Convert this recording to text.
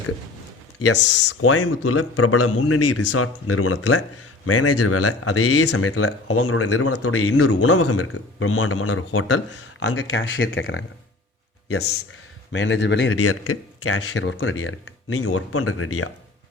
S, கோயம்புத்தூரில் பிரபல முன்னணி ரிசார்ட் நிறுவனத்தில் மேனேஜர் வேலை. அதே சமயத்தில் அவங்களோட நிறுவனத்தோட இன்னொரு உணவகம் இருக்குது, பிரம்மாண்டமான ஒரு ஹோட்டல். அங்கே கேஷியர் கேட்குறாங்க. எஸ், மேனேஜர் வேலையும் ரெடியாக இருக்குது, கேஷியர் ஒர்க்கும் ரெடியாக இருக்குது. நீங்கள் ஒர்க் பண்ணுறதுக்கு ரெடியாக?